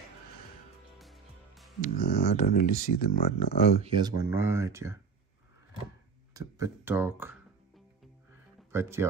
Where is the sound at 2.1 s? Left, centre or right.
Left.